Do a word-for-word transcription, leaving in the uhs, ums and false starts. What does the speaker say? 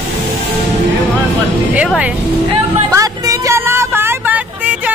ए भाई, बत्ती जला भाई, बत्ती।